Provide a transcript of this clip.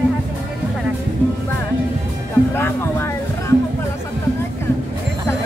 Dejar en medio para que va. El ramo va, el ramo para la Santa Neca.